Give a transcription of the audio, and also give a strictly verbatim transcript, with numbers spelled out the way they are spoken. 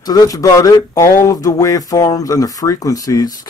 So that's about it. All of the waveforms and the frequencies.